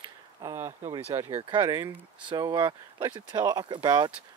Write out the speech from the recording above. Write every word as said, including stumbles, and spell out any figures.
Uh, nobody's out here cutting, so uh, I'd like to talk about